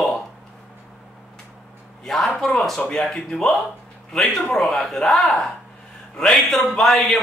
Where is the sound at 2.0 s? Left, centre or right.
Centre.